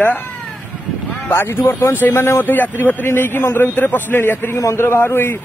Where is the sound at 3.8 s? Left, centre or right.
Left.